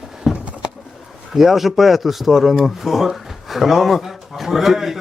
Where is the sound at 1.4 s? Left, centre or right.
Centre.